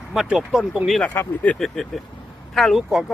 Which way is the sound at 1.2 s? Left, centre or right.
Left.